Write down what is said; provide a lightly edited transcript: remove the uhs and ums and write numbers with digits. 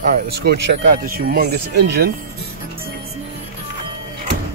All right, let's go check out this humongous engine.